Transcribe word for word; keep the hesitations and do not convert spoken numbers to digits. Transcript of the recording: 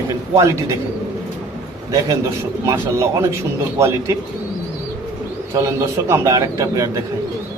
দেখেন কোয়ালিটি দেখেন, দেখেন দর্শক, মাশাল্লাহ অনেক সুন্দর কোয়ালিটি। চলেন দর্শক, আমরা আরেকটা পেয়ার দেখাই।